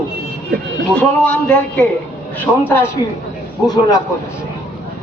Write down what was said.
মুসলমানদেরকে সন্ত্রাসী ঘোষণা করেছে।